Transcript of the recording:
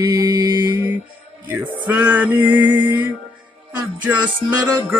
You're funny. I've just met a girl.